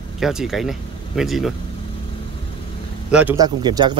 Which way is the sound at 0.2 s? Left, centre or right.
Centre.